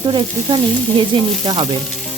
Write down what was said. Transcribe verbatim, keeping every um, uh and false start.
একটুখানি ভেজে নিতে হবে।